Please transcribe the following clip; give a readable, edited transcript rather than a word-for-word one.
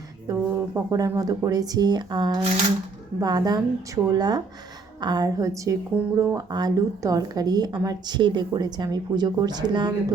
তো পকোড়ার মতো করেছি। আর বাদাম, ছোলা আর হচ্ছে কুমড়ো আলুর তরকারি আমার ছেলে করেছে। আমি পুজো করছিলাম।